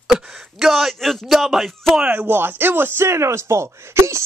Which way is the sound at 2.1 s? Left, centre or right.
Right.